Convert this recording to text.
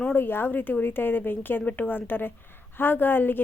ನೋಡು ಯಾವ ರೀತಿ ಉರಿತಾ ಇದೆ ಬೆಂಕಿ ಅಂದ್ಬಿಟ್ಟು ಅಂತಾರೆ. ಆಗ ಅಲ್ಲಿಗೆ.